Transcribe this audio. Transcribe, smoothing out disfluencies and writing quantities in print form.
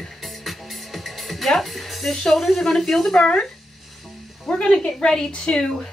Yep, the shoulders are going to feel the burn. We're going to get ready to